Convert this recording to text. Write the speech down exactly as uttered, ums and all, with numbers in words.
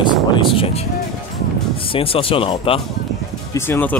Olha isso, gente. Sensacional, tá? Piscina natural.